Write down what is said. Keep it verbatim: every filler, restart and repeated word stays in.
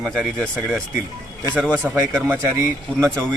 कर्मचारी जे सगळे असतील ते सर्व सफाई कर्मचारी पूर्ण चोवीस.